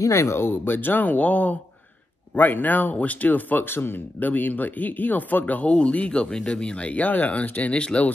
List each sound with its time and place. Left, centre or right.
0.1 s speech: left
0.4 s speech: left
3.6 s speech: left